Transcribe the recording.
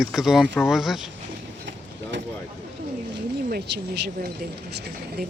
Звідки то вам привозять? В Німеччині живе один просто.